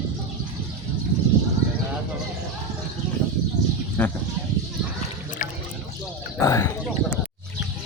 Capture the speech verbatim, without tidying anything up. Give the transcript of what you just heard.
Ay.